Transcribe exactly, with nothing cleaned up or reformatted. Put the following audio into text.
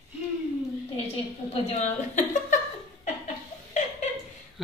Taste చెప్పు కొంచెం ఆగు.